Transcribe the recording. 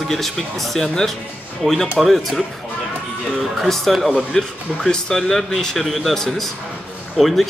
Gelişmek isteyenler oyuna para yatırıp kristal alabilir. Bu kristaller ne işe yarıyor derseniz, oyundaki